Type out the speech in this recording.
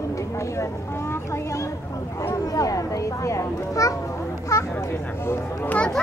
อ๋อเขายังไม่เปิด ถ้า